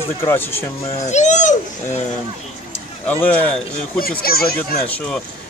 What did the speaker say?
Краще, ніж. Але хочу сказати одне, що